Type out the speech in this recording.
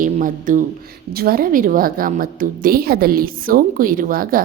ಮದ್ದು. ಜ್ವರವಿರುವಾಗ ಮತ್ತು ದೇಹದಲ್ಲಿ ಸೋಂಕು ಇರುವಾಗ.